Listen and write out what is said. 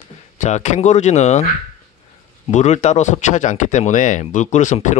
자, 캥거루쥐는 물을 따로 섭취하지 않기 때문에 물그릇은 필요